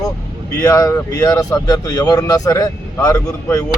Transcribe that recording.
BRS అభ్యర్థులు ఎవరున్నా సరే కారు గుర్తుపై.